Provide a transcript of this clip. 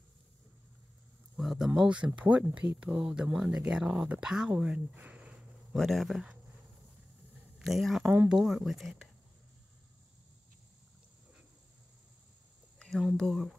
Well, the most important people, the one that got all the power and whatever, they are on board with it. They're on board.